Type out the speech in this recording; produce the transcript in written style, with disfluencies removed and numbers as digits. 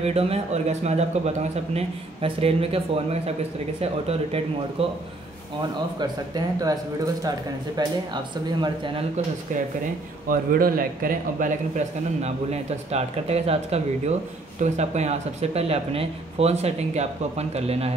Video में। और guys मैं आज आपको बताऊंगा अपने गाइस रियलमी के फ़ोन में आप किस तरीके से auto rotate mode को ऑन ऑफ कर सकते हैं। तो इस वीडियो को स्टार्ट करने से पहले आप सभी हमारे चैनल को सब्सक्राइब करें और वीडियो लाइक करें और bell icon press करना ना भूलें। तो स्टार्ट करते हैं आज का वीडियो। तो गाइस आपको यहाँ सबसे पहले अपने फ़ोन सेटिंग के आपको ओपन कर लेना है।